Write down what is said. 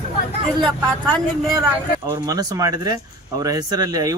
ಇರ್ಲಪ್ಪ, ತಂದೆ ಮೇಲೆ. ಅವ್ರ ಮನಸ್ಸು ಮಾಡಿದ್ರೆ ಅವರ ಹೆಸರಲ್ಲಿ.